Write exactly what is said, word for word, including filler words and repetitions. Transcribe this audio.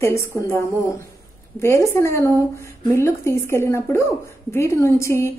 తెలుసుకుందాము. వేరుశనగను మిల్లుకు తీసుకెళ్ళినప్పుడు వీటి నుంచి